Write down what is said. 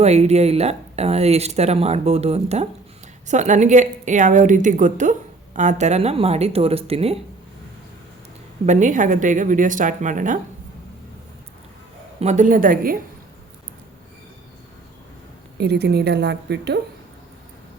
Idea ಇಲ್ಲ ಎಷ್ಟು ಥರ ಮಾಡ್ಬೋದು ಅಂತ. ಸೊ ನನಗೆ ಯಾವ್ಯಾವ ರೀತಿ ಗೊತ್ತು ಆ ಥರನ ಮಾಡಿ ತೋರಿಸ್ತೀನಿ. ಬನ್ನಿ, ಹಾಗಾದರೆ ಈಗ ವಿಡಿಯೋ ಸ್ಟಾರ್ಟ್ ಮಾಡೋಣ. ಮೊದಲನೇದಾಗಿ ಈ ರೀತಿ ನೀಡಲ್ಲಿ ಹಾಕ್ಬಿಟ್ಟು.